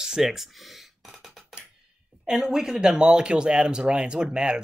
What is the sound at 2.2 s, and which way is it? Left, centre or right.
Speech, centre.